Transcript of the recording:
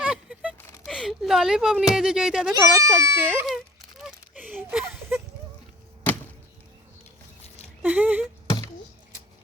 Lollipop নিয়েছে চৈতি, এত খাবার থাকতে।